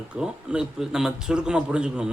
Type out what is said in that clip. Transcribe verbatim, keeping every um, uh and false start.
இருக்கும். இப்போ நம்ம சுருக்கமாக புரிஞ்சுக்கணும்.